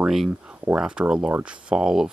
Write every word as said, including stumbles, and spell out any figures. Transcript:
Spring or after a large fall of